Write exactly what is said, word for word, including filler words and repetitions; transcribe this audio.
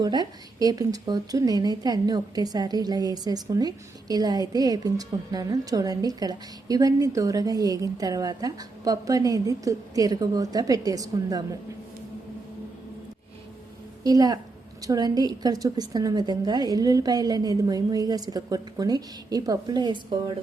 కూడా వేపించుకోవచ్చు. నేనైతే అన్నీ ఒకటేసారి ఇలా వేసేసుకుని ఇలా అయితే వేపించుకుంటున్నాను. చూడండి, ఇక్కడ ఇవన్నీ దూరగా వేగిన తర్వాత పప్పు అనేది తిరగబోతా పెట్టేసుకుందాము. ఇలా చూడండి, ఇక్కడ చూపిస్తున్న విధంగా ఎల్లుల్లిపాయలు అనేది మొయ్యి మొయ్యిగా చితకొట్టుకుని ఈ పప్పులో వేసుకోవడం.